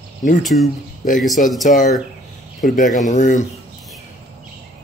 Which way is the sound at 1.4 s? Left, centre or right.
Left.